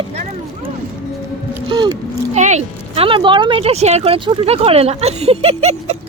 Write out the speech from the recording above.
এই আমার বড় মেয়েটা শেয়ার করে, ছোটটা করে না।